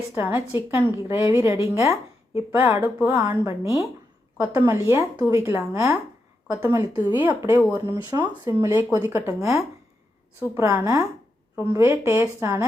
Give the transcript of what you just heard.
டேஸ்டான chicken gravy ரெடிங்க. இப்போ அடுப்பு ஆன் பண்ணி கொத்தமல்லியை தூவிக்கலாங்க. கொத்தமல்லி தூவி அப்படியே ஒரு நிமிஷம் சிம்மிலே கொதிக்கட்டுங்க. சூப்பரான ரொம்பவே டேஸ்டான.